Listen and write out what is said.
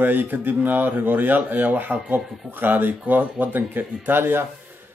Waayey. Kadibna rigooryaal ayaa waxaa koobka ku qaaday wadanka Italia.